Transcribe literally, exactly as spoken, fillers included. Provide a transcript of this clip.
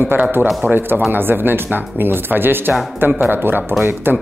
Temperatura projektowana zewnętrzna minus dwadzieścia, temperatura projekt,